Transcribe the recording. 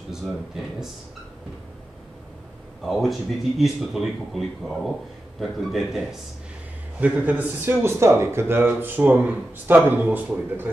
Da zovem TS, a ovo će biti isto toliko koliko je ovo, dakle dTS. Dakle, kada se sve ustali, kada su vam stabilni uslovi, dakle